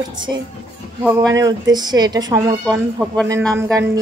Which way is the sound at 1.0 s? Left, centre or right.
Centre.